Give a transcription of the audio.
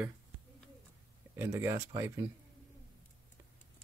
In the gas piping.